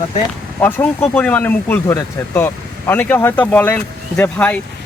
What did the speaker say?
অসংখ্য পরিমাণে মুকুল ধরেছে। তো অনেকে হয়তো বলেন যে ভাই,